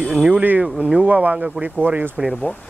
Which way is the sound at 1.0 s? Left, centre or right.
Right.